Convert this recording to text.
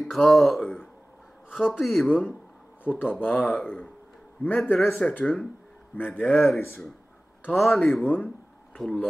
Kâ'ı, hatibun, hutabâ'ı, medresetün, medârisu, talibun, tullâ.